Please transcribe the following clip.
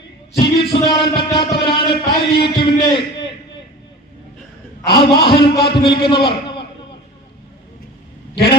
ചികിത്സ നേടാൻ പറ്റാത്തവരാണ് പാലിയേറ്റീവിന്റെ ആ വാഹനം കാത്തു നിൽക്കുന്നവർ.